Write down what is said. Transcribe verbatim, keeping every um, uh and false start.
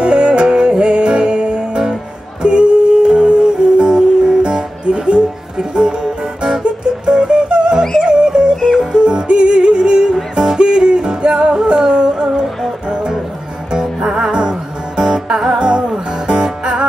Oh, oh, oh, oh, oh, oh.